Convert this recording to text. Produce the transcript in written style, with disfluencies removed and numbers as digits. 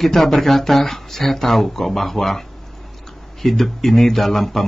Kita berkata, saya tahu kok bahwa hidup ini dalam